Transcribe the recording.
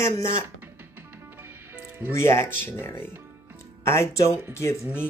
Am not reactionary. I don't give knee